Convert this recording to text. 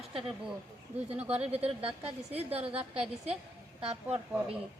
মাস্টারের বউ দুজনে ঘরের ভিতরে ধাক্কা দিছে, দরজা আটকায় দিছে। তারপর পরই।